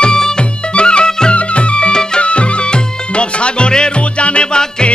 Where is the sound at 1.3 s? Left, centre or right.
Left.